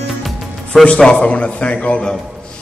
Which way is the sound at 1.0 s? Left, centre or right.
Centre.